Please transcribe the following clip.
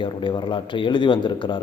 அவருடைய வரலாற்றை எழுதி வந்திருக்கிறார்.